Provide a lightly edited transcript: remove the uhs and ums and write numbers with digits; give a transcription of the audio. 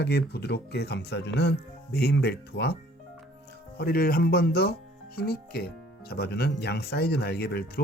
부드럽게 감싸주는 메인 벨트와 허리를 한 번 더 힘있게 잡아주는 양 사이드 날개 벨트로.